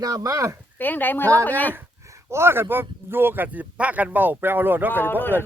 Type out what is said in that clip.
น้ำมา เป็นจั่งใดเมื่อยบ่พ่อใหญ่ โอ้ย คันบ่อยู่ก็สิพากันเว้าไปเอาโลดเนาะ ก็สิบ่เอิ้น